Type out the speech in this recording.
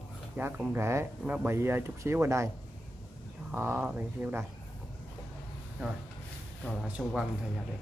Giá cũng rẻ, nó bị chút xíu ở đây. Đó, bị xíu đây. Rồi, còn lại xung quanh thì đẹp.